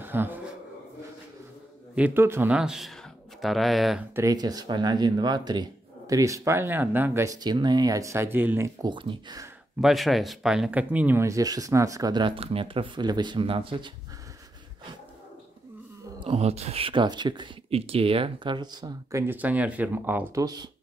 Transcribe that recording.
И тут у нас вторая, третья спальня. 1, 2, 3. Три спальни, одна гостиная с отдельной кухней. Большая спальня, как минимум здесь 16 квадратных метров или 18. Вот шкафчик Икея, кажется. Кондиционер фирмы Altus.